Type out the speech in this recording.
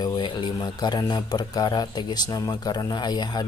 Lima karena perkara tegasna mah karena aya.